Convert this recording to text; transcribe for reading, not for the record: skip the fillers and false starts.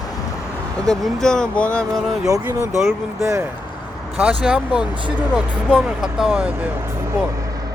근데 문제는 뭐냐면은 여기는 넓은데 다시 한번 실으러 두 번을 갔다 와야 돼요. 두 번.